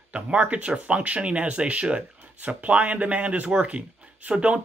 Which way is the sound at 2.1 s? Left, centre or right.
Right.